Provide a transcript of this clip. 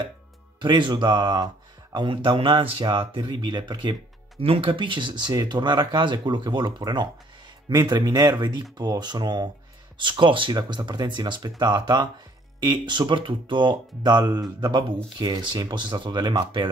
Preso da un'ansia terribile perché non capisce se tornare a casa è quello che vuole oppure no. Mentre Minerva ed Ippo sono scossi da questa partenza inaspettata e soprattutto da Babù, che si è impossessato delle mappe.